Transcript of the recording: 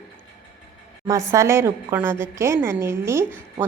ಮಸಾಲೆ ರುಬ್ಕೊಳೋದಕ್ಕೆ ನಾನಿಲ್ಲಿ.